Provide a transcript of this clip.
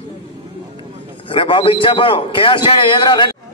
రే బాబు Ichchapuram KR stadium ఏదిరా?